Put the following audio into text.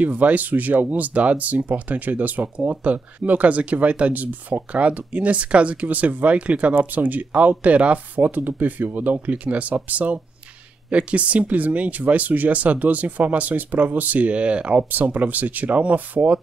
Vai surgir alguns dados importantes aí da sua conta. No meu caso aqui vai estar desfocado e nesse caso aqui você vai clicar na opção de alterar a foto do perfil. Vou dar um clique nessa opção. E aqui simplesmente vai surgir essas duas informações para você. É a opção para você tirar uma foto.